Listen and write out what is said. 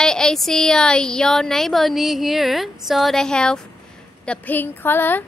I see your neighbor near here, so they have the pink color.